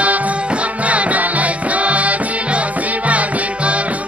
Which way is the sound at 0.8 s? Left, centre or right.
Right.